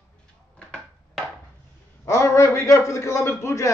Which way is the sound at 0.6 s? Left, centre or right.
Centre.